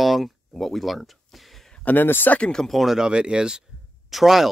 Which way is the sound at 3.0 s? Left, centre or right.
Right.